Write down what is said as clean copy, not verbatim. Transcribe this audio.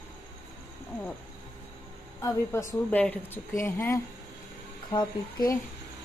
और अभी पशु बैठ चुके हैं खा पी के।